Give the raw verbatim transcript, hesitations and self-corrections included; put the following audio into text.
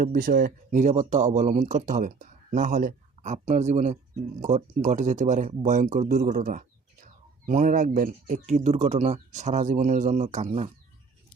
বিষয়ে নিরাপত্তা অবলম্বন করতে হবে, না হলে আপনার জীবনে ঘটে যেতে পারে ভয়ঙ্কর দুর্ঘটনা। মনে রাখবেন, একটি দুর্ঘটনা সারা জীবনের জন্য কান্না।